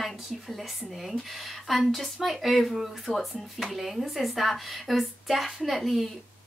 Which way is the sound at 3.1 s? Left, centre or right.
Left.